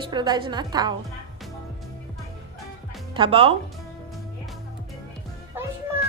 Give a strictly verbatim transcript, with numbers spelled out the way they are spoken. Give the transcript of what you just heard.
Pra dar de Natal. Tá bom? Mas,